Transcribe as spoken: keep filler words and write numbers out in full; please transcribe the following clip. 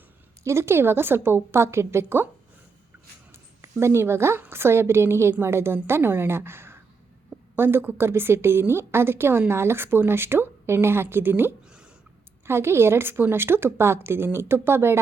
ಇದಕ್ಕೆ ಇವಾಗ ಸ್ವಲ್ಪ ಉಪ್ಪು ಹಾಕಿಡಬೇಕು. ಬನ್ನಿ, ಇವಾಗ ಸೋಯಾ ಬಿರಿಯಾನಿ ಹೇಗೆ ಮಾಡೋದು ಅಂತ ನೋಡೋಣ. ಒಂದು ಕುಕ್ಕರ್ ಬಿಸಿಟ್ಟಿದ್ದೀನಿ. ಅದಕ್ಕೆ ಒಂದು ನಾಲ್ಕು ಸ್ಪೂನಷ್ಟು ಎಣ್ಣೆ ಹಾಕಿದ್ದೀನಿ. ಹಾಗೆ ಎರಡು ಸ್ಪೂನಷ್ಟು ತುಪ್ಪ ಹಾಕ್ತಿದ್ದೀನಿ. ತುಪ್ಪ ಬೇಡ.